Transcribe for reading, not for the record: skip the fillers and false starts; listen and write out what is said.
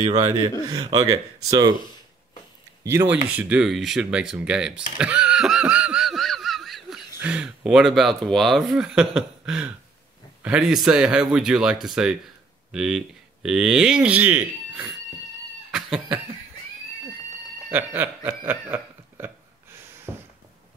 Right here. Okay, so you know what you should do? You should make some games. What about the Wav? How do you say, how would you like to say, Yingji?